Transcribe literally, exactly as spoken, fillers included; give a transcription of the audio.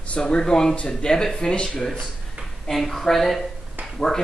So we're going to debit finished goods and credit work in